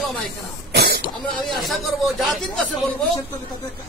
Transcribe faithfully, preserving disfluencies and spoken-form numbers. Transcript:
আমরা আমি আশা করব জাতির কাছে বলবো।